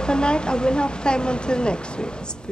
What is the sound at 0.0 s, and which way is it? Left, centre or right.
A woman's voice, left.